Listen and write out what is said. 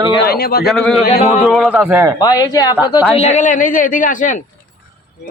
এখানে কোনো দুর্বলতা আছে? ভাই, এই যে আপনি তো চলে গেলেন, এই যে এদিকে আসেন।